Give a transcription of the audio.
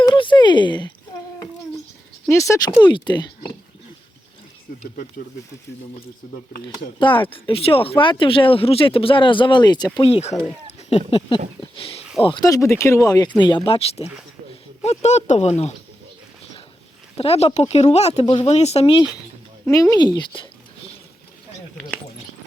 Грузи. Не сачкуйте. Все, тепер чорний постійно може сюди приїжджати. Так, все, хватить вже грузити, бо зараз завалиться. Поїхали. О, хто ж буде керував, як не я, бачите? Ото то воно. Треба покерувати, бо ж вони самі не вміють.